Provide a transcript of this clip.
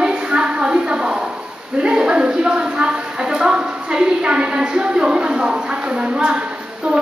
ไม่ชัดพอที่จะบอก หรือถ้าเกิดว่าหนูคิดว่ามันชัด อาจจะต้องใช้วิธีการในการเชื่อมโยงให้มันบอกชัดกว่านั้นว่าตัว